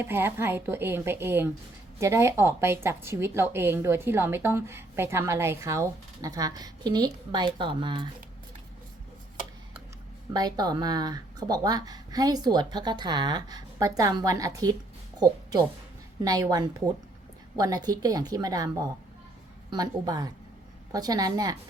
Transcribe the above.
แพ้ภัยตัวเองไปเอง จะได้ออกไปจากชีวิตเราเองโดยที่เราไม่ต้องไปทำอะไรเขานะคะ ทีนี้ใบต่อมา ใบต่อมาเขาบอกว่าให้สวดพระคาถาประจำวันอาทิตย์6จบในวันพุธ วันอาทิตย์ก็อย่างที่มาดามบอก มันอุบาท เพราะฉะนั้นเนี่ย